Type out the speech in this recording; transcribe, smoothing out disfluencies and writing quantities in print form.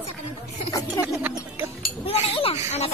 Uy, wala ila. Ano?